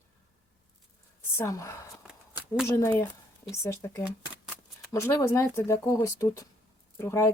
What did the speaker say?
Сам ужинає і все ж таки. Можливо, знаєте, для когось тут програється.